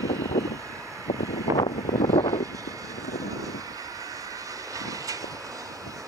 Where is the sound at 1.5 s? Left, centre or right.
Right.